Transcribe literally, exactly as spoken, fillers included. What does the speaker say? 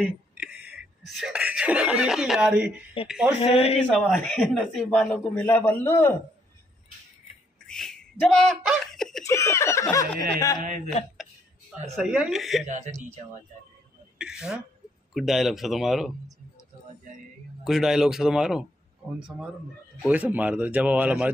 छोकरी की यारी और शेर की सवारी नसीब वालों को मिला बल्लू। जब आ, सही है ये? ज्यादा नीचे आवाज जा रही है। हाँ? कुछ डायलॉग से तो मारो, नीचे बहुत आवाज जा रही है। कुछ डायलॉग से तो मारो। कौन सा मारो? कोई सब मार दो, जब वाला मार।